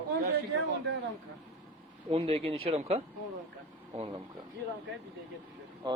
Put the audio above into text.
10 dəqiqə, 10 dənə ramka. 10 dəqiqə neçə ramka? 10 ramka. 10 ramka. Bir ramkaya bir dəqiqə düşür.